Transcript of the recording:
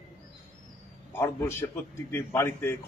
ভারতবর্ষের প্রত্যেকটি বাড়িতে।